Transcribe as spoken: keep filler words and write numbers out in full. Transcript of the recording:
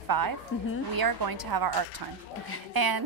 Five, mm-hmm. We are going to have our art time. Okay. And